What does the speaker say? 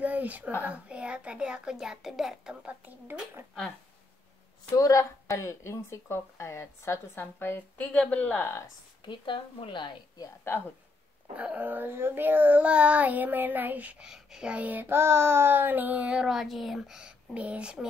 Guys, maaf ya, tadi aku jatuh dari tempat tidur. Surah Al-Insyiqaq ayat 1 sampai 13. Kita mulai. Ya, tahun. A'udzubillahi minasyaitonirrajim.